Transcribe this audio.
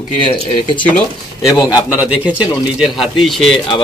লুকিয়ে রেখেছিল এবং আপনারা দেখেছেন ও নিজের হাতেই সে আবার।